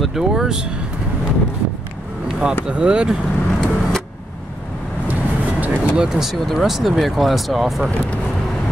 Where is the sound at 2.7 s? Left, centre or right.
Right.